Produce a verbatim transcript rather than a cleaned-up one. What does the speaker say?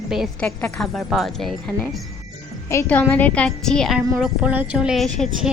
Best একটা খাবার পাওয়া যায় এখানে। এই তো আমাদের কাচ্চি আর মোরগ পোলাও চলে এসেছে।